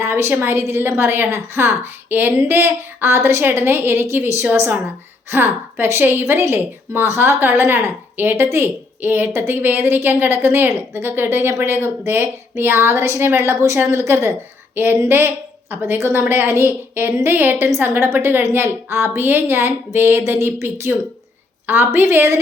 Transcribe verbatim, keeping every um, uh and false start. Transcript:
ആവശ്യമായ രീതിയിലെല്ലാം പറയാണ്. ഹാ, എന്റെ ആദർശേട്ടനെ എനിക്ക് വിശ്വാസമാണ്. ഹാ, പക്ഷേ ഇവനില്ലേ മഹാകള്ളനാണ്. ഏട്ടത്തി ഏട്ടത്തി വേദനിക്കാൻ കിടക്കുന്നേ ഉള്ളു. ഇതൊക്കെ കേട്ട് കഴിഞ്ഞപ്പോഴേക്കും ദേ നീ ആദർശിനെ വെള്ളപൂശാൻ നിൽക്കരുത്. എന്റെ അപ്പോഴത്തേക്കും നമ്മുടെ അനി, എന്റെ ഏട്ടൻ സങ്കടപ്പെട്ട് കഴിഞ്ഞാൽ അബിയെ ഞാൻ വേദനിപ്പിക്കും. അബി വേദന.